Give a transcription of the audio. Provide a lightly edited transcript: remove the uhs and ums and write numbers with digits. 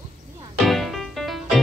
नहीं आना।